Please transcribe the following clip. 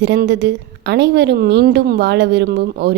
சிறந்தது, அனைவரும் மீண்டும் வாழ விரும்பும் ஒரே.